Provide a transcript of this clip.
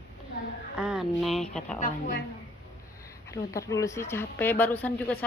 Aneh kata Onya. Aduh, ntar dulu sih, capek. Barusan juga.